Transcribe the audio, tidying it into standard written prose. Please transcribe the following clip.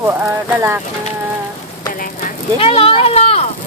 Của Đà Lạt. Đà Lạt hả? Hello, hello.